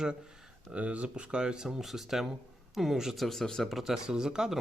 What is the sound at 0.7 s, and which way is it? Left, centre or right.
Speech, right.